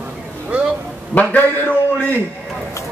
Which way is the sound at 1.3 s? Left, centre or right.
Left.